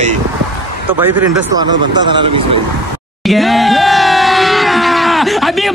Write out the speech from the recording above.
तो भाई फिर इंडस तो आना बनता था ना रमीज भाई। अभी।